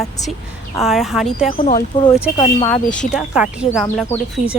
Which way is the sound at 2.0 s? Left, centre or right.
Centre.